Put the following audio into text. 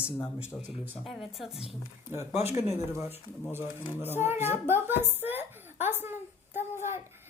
Esinlenmişti hatırlıyorsan. Evet, hatırlıyorum. Evet, başka neleri var Mozart'ın, onları anlat Sonra bize. babası aslında Mozart.